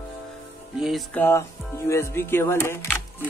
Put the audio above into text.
ये इसका USB cable है।